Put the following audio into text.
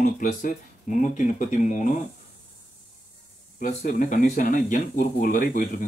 Plus 333 plus அப்படின்னா condition என்னன்னா என் உறுப்புகள் வரை போயிட்டு இருக்கு.